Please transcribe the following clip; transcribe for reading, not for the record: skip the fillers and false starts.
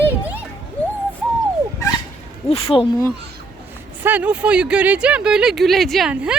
UFO. UFO mu? Sen UFO'yu göreceksin, böyle güleceksin. He?